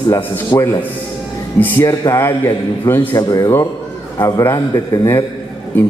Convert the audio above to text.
Las escuelas y cierta área de influencia alrededor habrán de tener.